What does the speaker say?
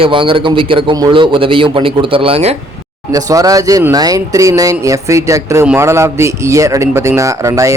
வாங்குறதுக்கும் விற்கிறக்கும் முழு உதவியும் பண்ணி கொடுத்துர்லாங்க. இந்த Swaraj 939 FE tractor model of the year அப்படின்னு பார்த்தீங்கன்னா.